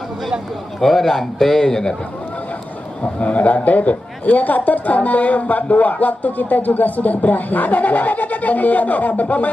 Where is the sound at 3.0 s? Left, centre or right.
Left.